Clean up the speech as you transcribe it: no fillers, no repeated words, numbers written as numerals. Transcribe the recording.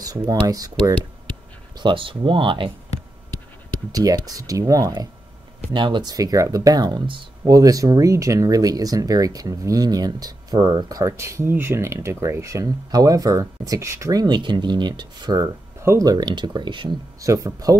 Y squared plus y dx dy. Now let's figure out the bounds. Well, this region really isn't very convenient for Cartesian integration. However, it's extremely convenient for polar integration. So for